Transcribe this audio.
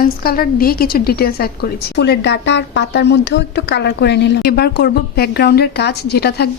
Colour দিয়ে কিছু details add করেছি। ফুলের ডাটা আর পাতার মধ্যেও একটু কালার করে নিলাম। এবার করব ব্যাকগ্রাউন্ডের কাজ, যেটা থাকবে।